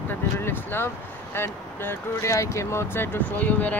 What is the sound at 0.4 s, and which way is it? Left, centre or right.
Speech, left.